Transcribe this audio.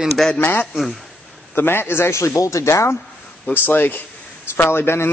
In bed mat, and the mat is actually bolted down. Looks like it's probably been in